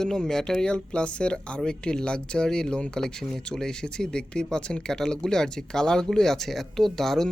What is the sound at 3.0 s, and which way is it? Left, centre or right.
Speech, centre.